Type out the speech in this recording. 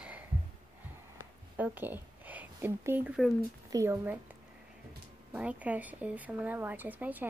Okay, the big revealment. My crush is someone that watches my channel.